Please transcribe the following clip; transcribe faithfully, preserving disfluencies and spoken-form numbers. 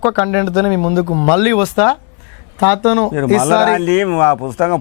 కంటెంట్తోనే మీ ముందుకు మళ్ళీ వస్తా. తాతను మీరు మళ్ళా ఈసారి రండి, ఆ పుస్తకం.